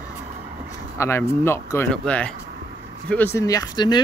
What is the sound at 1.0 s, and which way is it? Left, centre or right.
Speech, centre.